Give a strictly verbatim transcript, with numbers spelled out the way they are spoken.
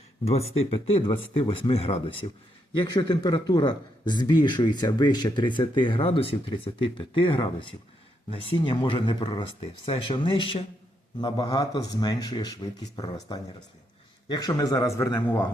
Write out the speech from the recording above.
двадцяти п'яти — двадцяти восьми градусів. Якщо температура збільшується вище тридцяти градусів, тридцяти п'яти градусів, насіння може не прорости. Все, що нижче, набагато зменшує швидкість проростання рослин. Якщо ми зараз звернемо увагу